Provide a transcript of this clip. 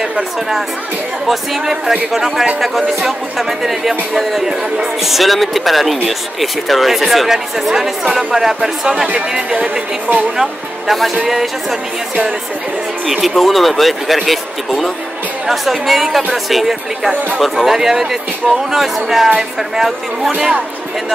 De personas posibles para que conozcan esta condición justamente en el Día Mundial de la Diabetes. Solamente para niños es esta organización. Esta organización es solo para personas que tienen diabetes tipo 1, la mayoría de ellos son niños y adolescentes. ¿Y tipo 1 me puede explicar qué es tipo 1? No soy médica, pero se lo voy a explicar. Por favor. La diabetes tipo 1 es una enfermedad autoinmune en